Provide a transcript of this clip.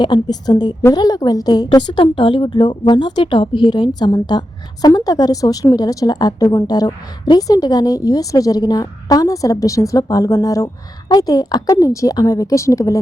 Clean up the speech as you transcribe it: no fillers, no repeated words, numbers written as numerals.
అనిపిస్తుంది. వివరాల్లోకి వెళ్తే ప్రస్తుతం టాలీవుడ్ లో one of the top heroine Samantha. Samantha గారు సోషల్ మీడియాలో చాలా యాక్టివ్గా ఉంటారు. రీసెంట్ గానే యూఎస్ లో జరిగిన టానా సెలబ్రేషన్స్ లో పాల్గొన్నారు. అయితే అక్కడి నుంచి ఆమె వెకేషన్కి వెళ్ళిన.